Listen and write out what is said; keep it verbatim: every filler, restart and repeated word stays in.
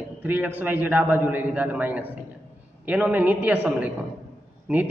Three x Y Z આ બાજુ લઈ લીધા એટલે માઇનસ થઈ ગયા. એનો મેં નિત્યસમ લખ્યો.